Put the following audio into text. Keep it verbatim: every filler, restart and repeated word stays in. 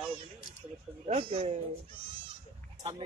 ওকে। সামনে।